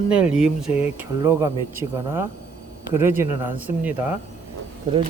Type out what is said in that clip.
낼 이음새에 결로가 맺히거나 그러지는 않습니다.